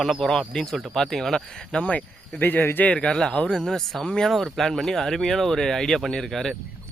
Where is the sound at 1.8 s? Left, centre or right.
Left.